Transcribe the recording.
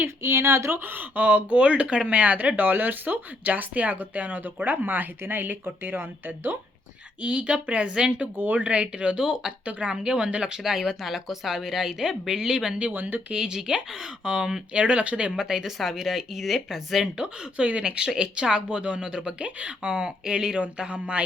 ಏನಾದರೂ ಗೋಲ್ಡ್ ಕಡಿಮೆ ಆದರೆ ಡಾಲರ್ಸು ಜಾಸ್ತಿ ಆಗುತ್ತೆ ಅನ್ನೋದು ಕೂಡ ಮಾಹಿತಿನ ಇಲ್ಲಿ ಕೊಟ್ಟಿರೋ ಅಂಥದ್ದು. ಈಗ present gold rate ಇರೋದು 10 ಗ್ರಾಮ್ಗೆ 1,54,000 ಇದೆ. ಬೆಳ್ಳಿ ಬಂದು 1 ಕೆಜಿಗೆ 2,85,000 ಇದೆ ಪ್ರೆಸೆಂಟು. ಸೊ ಇದು ನೆಕ್ಸ್ಟ್ ಹೆಚ್ಚಾಗ್ಬೋದು ಅನ್ನೋದ್ರ ಬಗ್ಗೆ ಹೇಳಿರುವಂತಹ ಮಾಹಿತಿ.